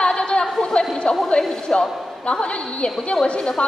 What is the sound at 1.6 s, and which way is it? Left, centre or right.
A woman's voice, left.